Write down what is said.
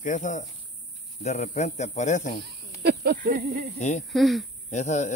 Que esa de repente aparecen. Sí. Esa.